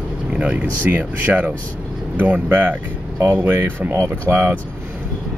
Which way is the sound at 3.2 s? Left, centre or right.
Right.